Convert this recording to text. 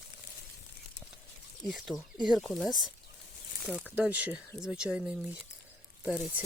І хто? І Геркулес. Так, далі звичайний мій перець.